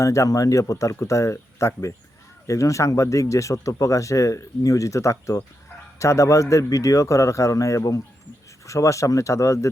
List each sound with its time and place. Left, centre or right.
0.0 s speech: left